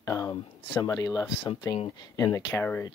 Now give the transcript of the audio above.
Somebody left something in the carriage.